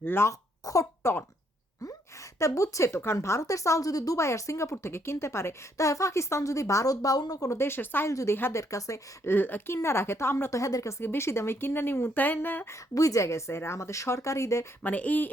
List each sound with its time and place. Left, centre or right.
0.0 s a woman's voice: left
0.6 s speech: left
2.4 s a woman's voice: left
7.6 s a woman's voice: left
8.1 s a woman's voice: left
9.2 s a woman's voice: left
11.0 s a woman's voice: left
12.7 s a woman's voice: left
14.8 s speech: left